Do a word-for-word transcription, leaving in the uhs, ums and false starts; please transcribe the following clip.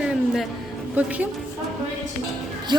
Hem de. Bakayım. Ya.